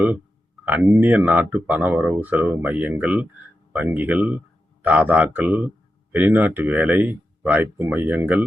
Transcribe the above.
அந்நிய நாட்டு பண வரவு செலவு மையங்கள், வங்கிகள், தாதாக்கள், வெளிநாட்டு வேலை வாய்ப்பு மையங்கள்.